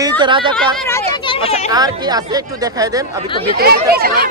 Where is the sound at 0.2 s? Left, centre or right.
Centre.